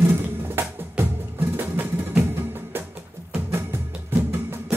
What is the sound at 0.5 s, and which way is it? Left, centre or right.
Music, right.